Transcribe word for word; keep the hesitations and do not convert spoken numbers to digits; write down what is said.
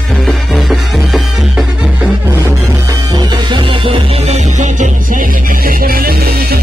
Hay que echarle corralito, muchachos. Hay que echarle corralito, muchachos.